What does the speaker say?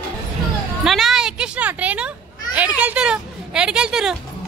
Nana ఎక్కిసిన train? ఎడికెళ్తారు? ఎడికెళ్తారు?